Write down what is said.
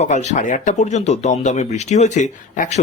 সকাল 8:30 পর্যন্ত দমদমে বৃষ্টি হয়েছে 100।